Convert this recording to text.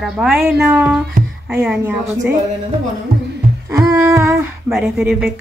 भएन है। अनि अब चाहिँ भरे फेरि।